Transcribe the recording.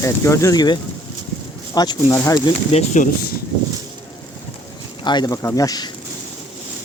Evet, gördüğünüz gibi aç bunlar, her gün besliyoruz. Haydi bakalım yaş.